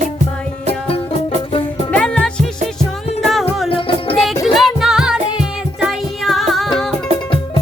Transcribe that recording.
পাইয়া। বেলা শেষে সন্ধ্যা হলো, দেখলে না রে চাইয়া।